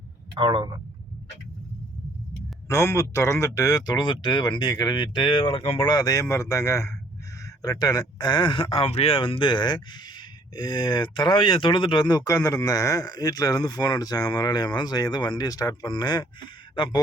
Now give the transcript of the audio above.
அவ்வளோதான். நோன்பு திறந்துட்டு தொழுதுட்டு வண்டியை கழுவிட்டு வழக்கம் போல் அதே மாதிரி தாங்க ரிட்டர்னு. அப்படியே வந்து தராவியை தொழுதுட்டு வந்து உட்காந்துருந்தேன். வீட்டில் இருந்து ஃபோன் அடித்தாங்க, முதலாளியம்மா செய்து வண்டியை ஸ்டார்ட் பண்ணு, நான்.